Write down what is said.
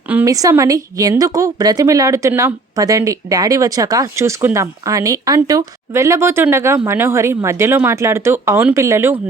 మిస్సమ్మని ఎందుకు బ్రతిమిలాడుతున్నాం, పదండి డాడీ వచ్చాక చూసుకుందాం అని అంటూ వెళ్ళబోతుండగా మనోహరి మధ్యలో మాట్లాడుతూ, అవును పిల్లలు,